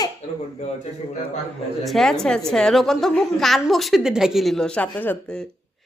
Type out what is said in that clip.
ছে ছে ছে, রোকন তো মুখ কান মুখ শুদ্ধ ঢেকে নিল সাথে সাথে।